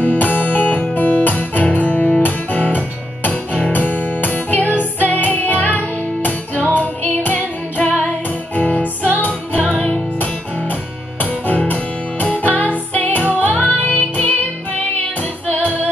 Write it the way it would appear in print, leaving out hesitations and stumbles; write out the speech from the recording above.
You say I don't even try. Sometimes I say, why you keep bringing this up?